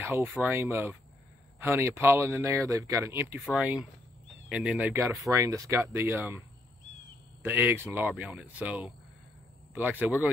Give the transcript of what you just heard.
Whole frame of honey and pollen in there. They've got an empty frame, and then they've got a frame that's got the eggs and larvae on it. So, but like I said, we're going to